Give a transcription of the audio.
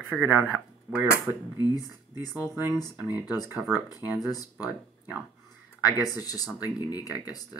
I figured out where to put these little things. I mean, it does cover up Kansas, but, you know, I guess it's just something unique, I guess, to